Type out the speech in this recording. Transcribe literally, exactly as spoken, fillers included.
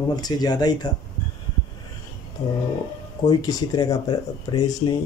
Normal से ज़्यादा ही था, तो कोई किसी तरह का परहेज़ नहीं।